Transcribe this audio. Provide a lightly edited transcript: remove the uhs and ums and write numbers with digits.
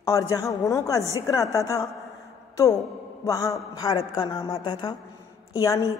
और जहाँ गुणों का जिक्र आता था तो वहाँ भारत का नाम आता था। यानी।